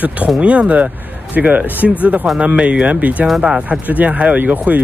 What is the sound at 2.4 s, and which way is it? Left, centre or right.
Speech, right.